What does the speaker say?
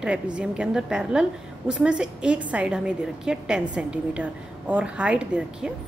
Trapezium के अंदर parallel, उसमें से एक साइड हमें दे रखी है 10 सेंटीमीटर और हाइट दे रखी है।